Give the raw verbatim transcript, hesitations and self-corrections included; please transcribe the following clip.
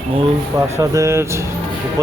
মূল প্রাসাদের।